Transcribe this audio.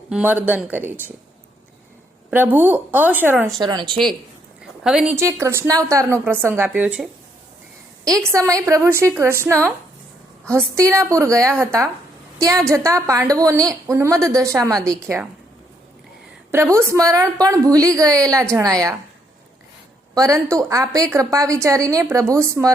મર્દન કરે છે. પ્રભુ અશરણ શરણ છે. હવે નીચે કૃષ્ણાવતારનો પ્રસંગ આપ્યો છે. એક સમય પ્રભુ શ્રી કૃષ્ણ હસ્તિનાપુર ગયા હતા. ત્યાં જતા પાંડવોને ઉન્મદ દશામાં દેખ્યા. પ્રભુ સ્મરણ પણ ભૂલી ગયેલા જણાયા, પરંતુ આપે કૃપા વિચારીને પ્રભુ સ્મરણ.